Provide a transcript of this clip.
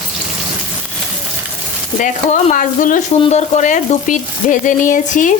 দেখো মাছগুলো সুন্দর করে দুপিট ভেজে নিয়েছি।